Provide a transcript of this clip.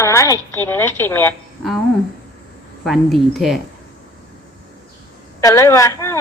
มาให้กินจังซี่แหม เอ้า ฝันดีแท้ ก็เลยว่า